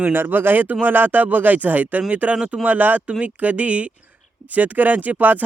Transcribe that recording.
मिळणार? बघा, हे तुम्हाला आता बघायचं आहे. तर मित्रांनो, तुम्ही कधी शेतकऱ्यांचे 5